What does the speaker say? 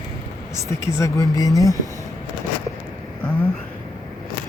Jest takie zagłębienie. O.